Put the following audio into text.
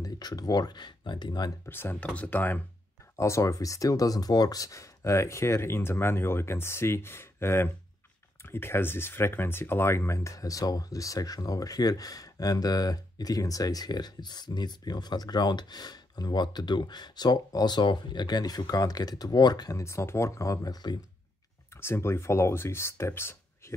It should work 99% of the time. Also, if it still doesn't work, here in the manual you can see it has this frequency alignment, so this section over here, and it even says here it needs to be on flat ground and what to do. So also, again, if you can't get it to work and it's not working automatically, simply follow these steps here.